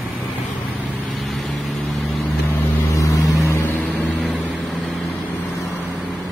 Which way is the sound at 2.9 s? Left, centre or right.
Left.